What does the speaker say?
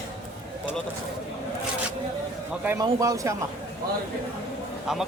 બોલો તો, મકાઈમાં શું ભાવ છે આમાં? આ?